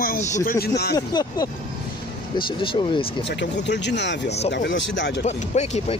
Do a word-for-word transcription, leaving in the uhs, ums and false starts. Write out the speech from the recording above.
É um controle de nave. Deixa, deixa eu ver isso aqui. Isso aqui é um controle de nave, ó. Só da velocidade aqui. Põe, põe aqui, põe aqui.